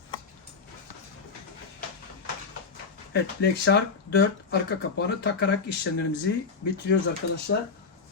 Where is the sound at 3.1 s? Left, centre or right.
Left.